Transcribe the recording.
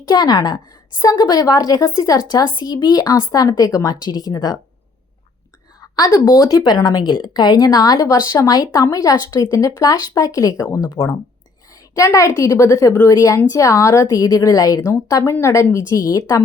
ാണ് സംഘപരിവാർ രഹസ്യ ചർച്ച CBI ആസ്ഥാനത്തേക്ക് മാറ്റിയിരിക്കുന്നത്. അത് ബോധ്യപ്പെടണമെങ്കിൽ കഴിഞ്ഞ 4 വർഷമായി തമിഴ് രാഷ്ട്രീയത്തിന്റെ ഫ്ലാഷ് ബാക്കിലേക്ക് ഒന്ന് പോണം. 2020 ഫെബ്രുവരി 5, 6 തീയതികളിലായിരുന്നു തമിഴ് നടൻ വിജയെ.